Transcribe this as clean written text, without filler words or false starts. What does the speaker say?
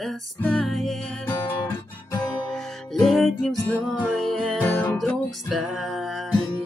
Растает, летним зноем вдруг станет.